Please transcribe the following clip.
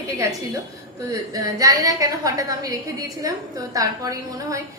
থেকে গেছিলো। তো জানি না কেন হঠাৎ আমি রেখে দিয়েছিলাম, তো তারপরেই মনে হয়।